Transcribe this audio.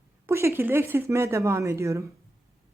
Bu şekilde eksiltmeye devam ediyorum.